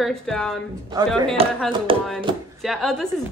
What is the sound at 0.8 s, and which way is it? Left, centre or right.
Speech, centre.